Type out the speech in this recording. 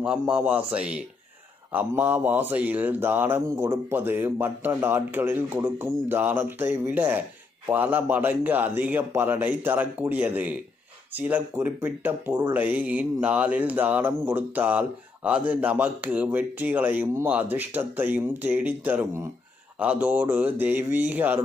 அமாவாசை. அமாவாசையில் தானம் கொடுப்பது மற்ற நாட்களில் கொடுக்கும் தானத்தை விட பல மடங்கு அதிக பலனை தரக்கூடியது. சில குறிப்பிட்ட பொருளை இந்நாளில் தானம் கொடுத்தால் அது நமக்கு வெற்றிகளையும் அதிர்ஷ்டத்தையும் தேடித்தரும். அதோடு தெய்வீக அருள்.